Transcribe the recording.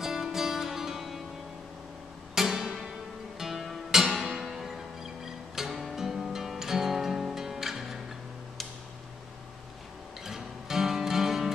(no speech)